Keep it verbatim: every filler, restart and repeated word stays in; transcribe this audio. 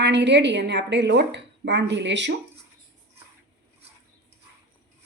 પાણી રેડી અને આપણે લોટ બાંધી લેશું.